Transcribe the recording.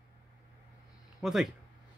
Well, thank you.